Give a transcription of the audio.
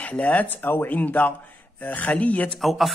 نحلات أو عند خلية أو.